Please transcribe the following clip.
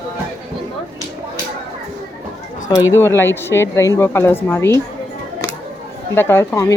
So இது ஒரு light shade rainbow colours மாதிரி. இந்த கலர்.